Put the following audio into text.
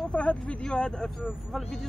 فهذا الفيديو هذا، في الفيديو.